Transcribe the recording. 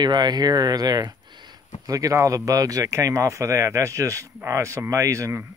Right here, there. Look at all the bugs that came off of that. That's just, it's amazing.